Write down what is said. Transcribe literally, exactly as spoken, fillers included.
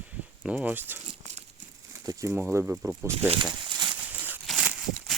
Ну ось такі могли би пропустити.